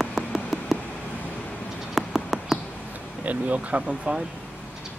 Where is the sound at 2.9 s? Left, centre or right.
Right.